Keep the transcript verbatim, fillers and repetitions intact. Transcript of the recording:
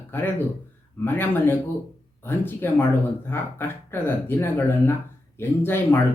ಕರೆದು ಮನೆ ಮನೆಗೂ ಹಂಚಿಕೆ ಮಾಡುವಂತಹ ಕಷ್ಟದ ದಿನಗಳನ್ನು ಎಂಜಾಯ್.